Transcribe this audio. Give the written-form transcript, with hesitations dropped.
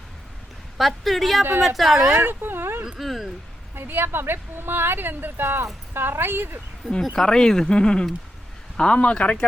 10 இடியாப்பம் வச்சாலும் இடியாப்பம் அப்படியே பூ மாதிரி வந்திருக்கா, கரையுது. கரையுது. ஆமாம், கரைக்க.